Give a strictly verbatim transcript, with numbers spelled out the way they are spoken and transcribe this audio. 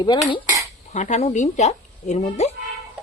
এবার আমি ফাটানো ডিমটা এর মধ্যে।